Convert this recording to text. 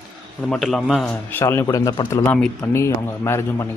அது மட்டும் இல்லாமல் ஷாலினி கூட இந்த படத்தில் தான் மீட் பண்ணி அவங்க மேரேஜும் பண்ணி.